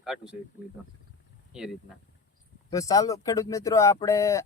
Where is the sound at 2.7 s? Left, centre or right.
Centre.